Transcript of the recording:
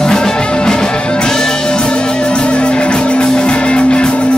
(no speech)